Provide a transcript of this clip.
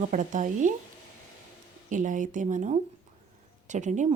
పడతాయి. ఇలా అయితే మనం చూడండి.